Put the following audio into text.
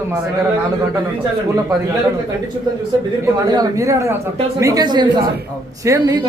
మా దగ్గర 4 గంటలు ఉంటారు. స్కూల్లో 10 గంటలు. కంటి చూపుతాను చూస్తే మేము అడగాలి, మీరే అడగాలి సార్. మీకే same sir, same మీకు.